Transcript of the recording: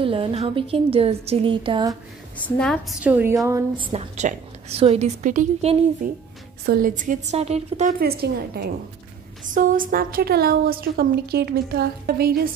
Learn how we can just delete a Snap story on Snapchat. So it is pretty quick and easy. So let's get started without wasting our time. So Snapchat allows us to communicate with our various